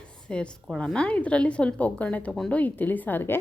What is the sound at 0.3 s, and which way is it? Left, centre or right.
A woman's voice, centre.